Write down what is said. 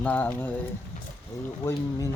না, ওই।